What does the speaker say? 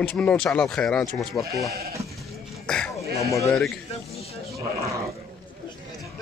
ونتمنوا ان شاء الله الخير. أنتم تبارك الله، اللهم بارك.